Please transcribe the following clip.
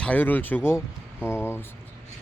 자유를 주고.